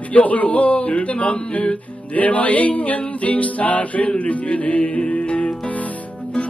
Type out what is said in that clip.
Ja, så åkte man ut, det var ingenting särskilt i det.